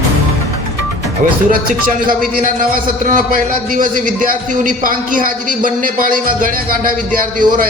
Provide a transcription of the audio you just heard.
હવે સુરત શિક્ષણ સમિતિના નવા સત્રના પહેલા જ દિવસે વિદ્યાર્થીઓની પાંખી હાજરી. બંને પાળીમાં ગણ્યા ગાંઠા વિદ્યાર્થીઓ.